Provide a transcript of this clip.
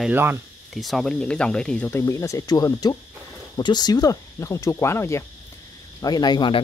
Đài Loan. Thì so với những cái dòng đấy thì dâu tây Mỹ nó sẽ chua hơn một chút xíu thôi, nó không chua quá đâu anh chị em. Đó, hiện nay Hoàng đang.